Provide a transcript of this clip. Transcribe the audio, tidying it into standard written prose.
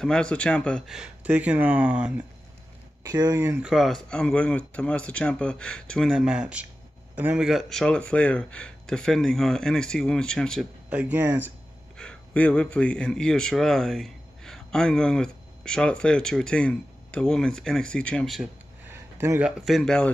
Tommaso Ciampa taking on Karrion Kross. I'm going with Tommaso Ciampa to win that match. And then we got Charlotte Flair defending her NXT Women's Championship against Rhea Ripley and Io Shirai. I'm going with Charlotte Flair to retain the Women's NXT Championship. Then we got Finn Balor.